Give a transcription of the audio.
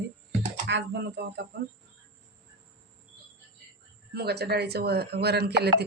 आज बनवतो आहोत आपण मुगाच्या डाळीचं वरण केलं. ते.